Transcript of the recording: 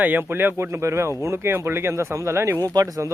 என் புள்ளையா கூட்டின்னு போயிருவேன், உனக்கும் என் பிள்ளைக்கும் எந்த சம்மந்தம் இல்லை, நீ உன் பாட்டு சந்தோஷம்.